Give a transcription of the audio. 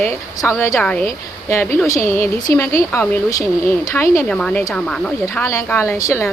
ဆောင်ရွက်ကြတယ်။ပြီးလို့ရှိရင်ဒီစီမံကိန်းအောင်မြင်လို့ရှိရင်ထိုင်းနဲ့မြန်မာနဲ့ကြားမှာနော်ရထားလမ်းကားလမ်းရှစ်လမ်း။